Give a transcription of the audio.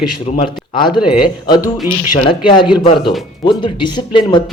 ಶುರು ಮಾಡ್ತೀವಿ. ಆದ್ರೆ ಅದು ಈ ಕ್ಷಣಕ್ಕೆ ಆಗಿರಬಾರ್ದು. ಒಂದು ಡಿಸಿಪ್ಲಿನ್ ಮತ್ತು.